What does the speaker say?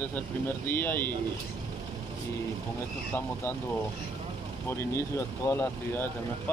Es el primer día y con esto estamos dando por inicio a todas las actividades del mes.